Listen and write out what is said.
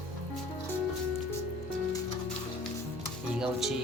ही गावची.